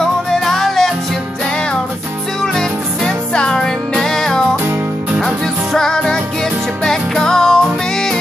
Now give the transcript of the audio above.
That I let you down. It's too late to say sorry now. I'm just trying to get you back on me.